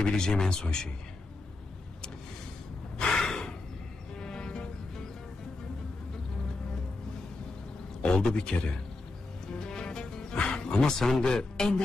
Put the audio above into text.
Bileceğim en son şey. Oldu bir kere. Ama sen de... Ender.